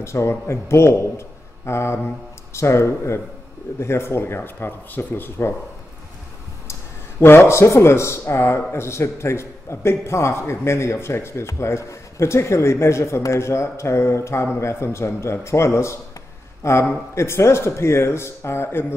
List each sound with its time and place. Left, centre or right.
0.0 s speech: left
6.7 s speech: left